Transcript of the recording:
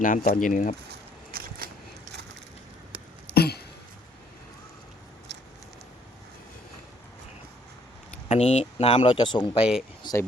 น้ำตอนเย็นครับ อันนี้น้ำเราจะส่งไปใส่